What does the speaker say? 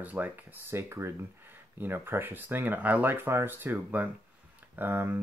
is like a sacred, you know, precious thing, and I like fires too, but